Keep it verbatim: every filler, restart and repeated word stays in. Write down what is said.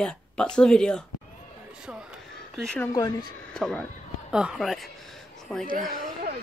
Yeah, back to the video. Right, so, position I'm going is top right. Oh, right. So there you go.